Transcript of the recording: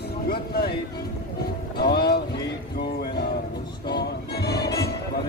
Good night. How I'll hate going out in the storm. But